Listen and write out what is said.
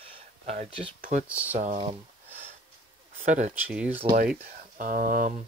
I just put some feta cheese, light.